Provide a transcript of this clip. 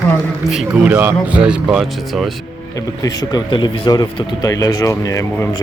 Figura, rzeźba czy coś. Jakby ktoś szukał telewizorów, to tutaj leżą, nie? Mówią, że